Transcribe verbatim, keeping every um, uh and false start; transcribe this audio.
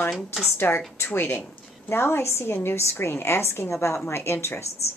To start tweeting. Now I see a new screen asking about my interests.